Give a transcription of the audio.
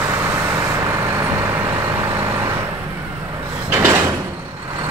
(no speech)